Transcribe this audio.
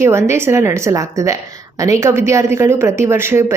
ಒಂದೇ ಸಲ ನಡೆಸಲಾಗ್ತಿದೆ. ಅನೇಕ ವಿದ್ಯಾರ್ಥಿಗಳು ಪ್ರತಿ ವರ್ಷವೇ.